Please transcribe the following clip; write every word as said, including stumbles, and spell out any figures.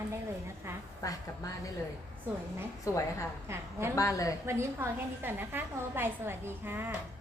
ได้เลยนะคะ ไปกลับบ้านได้เลย สวยไหม สวยค่ะ ค่ะ กลับบ้านเลย วันนี้พอแค่นี้ก่อนนะคะพอบายสวัสดีค่ะ